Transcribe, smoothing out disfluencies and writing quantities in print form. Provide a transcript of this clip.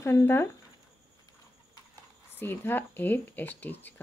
फंदा सीधा एक स्टिच का।